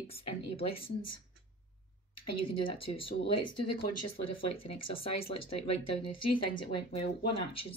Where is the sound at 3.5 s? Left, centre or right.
Left.